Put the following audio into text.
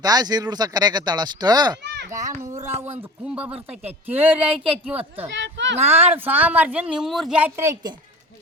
ಸೀರೆ ಉಡ್ಸಕ್ ಕರೆಯಕತ್ತಾಳ ಅಷ್ಟು. ಈಗ 101 ಕುಂಭ ಬರ್ತೈತೆ, ತೇರು ಐತೈತಿ ಇವತ್ತು. ನಾಳೆ ಸೋಮವಾರ ದಿನ ನಿಮ್ಮೂರ್ ಜಾತ್ರೆ ಐತೆ.